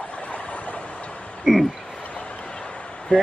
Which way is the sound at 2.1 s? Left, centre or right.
Left.